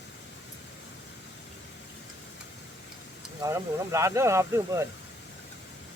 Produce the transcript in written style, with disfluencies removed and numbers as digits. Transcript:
เอาน้ำหลวงน้ำร้านเด้อครับลืมเอิ้น